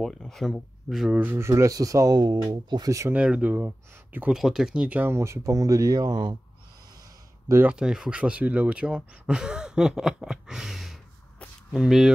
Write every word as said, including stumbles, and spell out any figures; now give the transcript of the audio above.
Ouais, enfin bon, je, je, je laisse ça aux professionnels de, du contrôle technique, hein, moi c'est pas mon délire. Hein. D'ailleurs, il faut que je fasse celui de la voiture. Mais